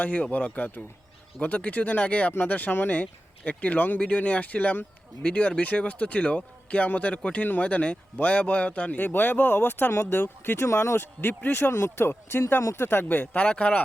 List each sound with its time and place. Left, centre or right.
0.0 s a man's voice: left
10.7 s speech: left
10.9 s speech: left
11.4 s speech: left
11.7 s speech: left
13.1 s a man's voice: left